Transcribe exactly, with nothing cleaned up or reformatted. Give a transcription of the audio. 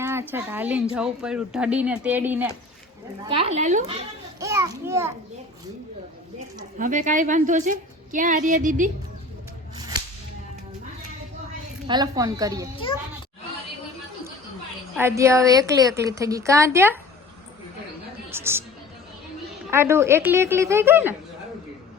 અચ્છા, હાલીને જવું પડ્યું ઢડીને તેડીને. કા લાલુ, હવે કાંઈ વાંધો છે? ક્યાં આર્યા દીદી? હાલો, ફોન કરીએ. આદ્યા હવે એકલી એકલી થઈ ગઈ. કાં આદ્યા? આડું એકલી એકલી થઈ ગઈ ને?